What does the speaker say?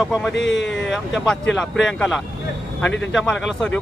चौकामध्ये आमच्या बादशीला प्रियंकाला आणि त्यांच्या मालकाला सहदेव.